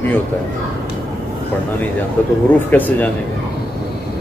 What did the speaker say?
होता है, पढ़ना नहीं जानता तो हुरूफ कैसे जानेगा?